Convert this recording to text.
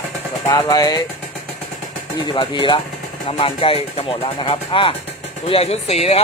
สตาร์ทไว้ 20 นาทีแล้วน้ำมันใกล้จะหมดแล้วนะครับ อ่ะตัวใหญ่ชุดสีนะครับ